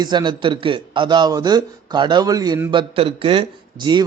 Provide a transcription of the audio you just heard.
தரிசனத்திற்கு, அதாவது கடவுள் இன்பத்திற்கு.